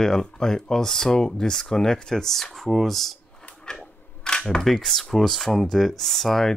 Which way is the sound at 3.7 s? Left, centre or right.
Centre.